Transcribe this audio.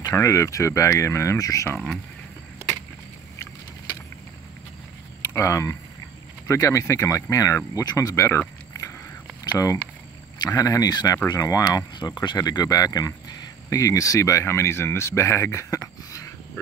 Alternative to a bag of M&M's or something. But it got me thinking, like, man, which one's better? So I hadn't had any Snapperz in a while, so of course I had to go back, and I think you can see by how many's in this bag.